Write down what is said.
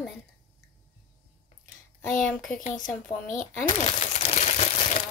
I am cooking some for me and my sister.